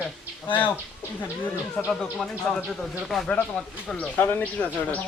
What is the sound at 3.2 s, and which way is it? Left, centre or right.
Speech, left.